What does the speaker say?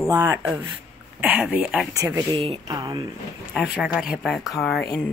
A lot of heavy activity after I got hit by a car in